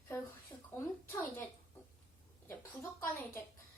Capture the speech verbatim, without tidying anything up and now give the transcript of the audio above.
결국 엄청 이제 이제 부족 간에 이제.